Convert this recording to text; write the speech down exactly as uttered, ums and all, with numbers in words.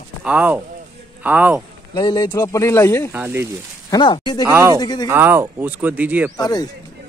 आओ आओ, लाइए लाइए, थोड़ा पनीर लाइए। हाँ लीजिए, है ना। ये देखिए आओ देखिए देखिए, आओ उसको दीजिए। अरे।